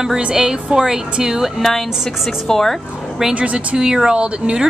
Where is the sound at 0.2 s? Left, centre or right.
Centre.